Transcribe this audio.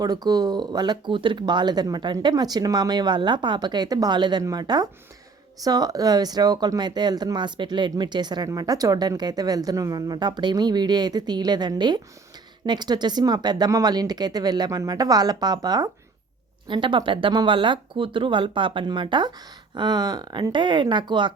కొడుకు వాళ్ళ కూతురికి బాగాలేదనమాట. అంటే మా చిన్న మామయ్య వాళ్ళ పాపకైతే బాగాలేదనమాట. సో శ్రీకాకుళం అయితే వెళ్తున్నాం, హాస్పిటల్లో అడ్మిట్ చేశారనమాట. చూడడానికి అయితే వెళ్తున్నాం అనమాట. అప్పుడేమి వీడియో అయితే తీయలేదండి. నెక్స్ట్ వచ్చేసి మా పెద్దమ్మ వాళ్ళ ఇంటికి అయితే వెళ్ళామన్నమాట. వాళ్ళ పాప అంటే మా పెద్దమ్మ వాళ్ళ కూతురు వాళ్ళ పాప అనమాట. అంటే నాకు.